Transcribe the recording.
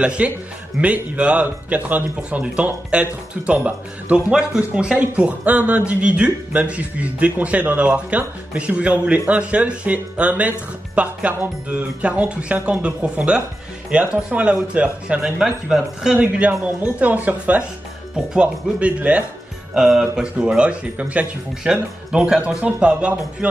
Placé, mais il va 90% du temps être tout en bas. Donc moi, ce que je conseille pour un individu, même si je déconseille d'en avoir qu'un, mais si vous en voulez un seul, c'est 1 mètre par 40 de 40 ou 50 de profondeur. Et attention à la hauteur, c'est un animal qui va très régulièrement monter en surface pour pouvoir gober de l'air, parce que voilà, c'est comme ça qu'il fonctionne. Donc attention de ne pas avoir non plus